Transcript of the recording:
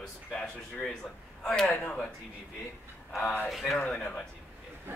Bachelor's degree is like, oh yeah, I know about TBP. They don't really know about TBP.